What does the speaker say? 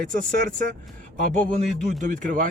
Серця, або вони йдуть до відкривання.